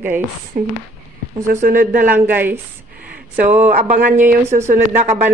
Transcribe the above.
Guys. Susunod na lang, guys. So, abangan nyo yung susunod na kabanata.